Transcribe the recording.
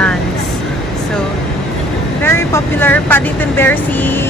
So, very popular Paddington Bear si.